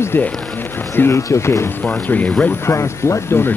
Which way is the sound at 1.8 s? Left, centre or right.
Left.